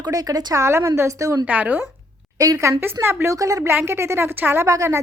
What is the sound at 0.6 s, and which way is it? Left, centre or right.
Speech, right.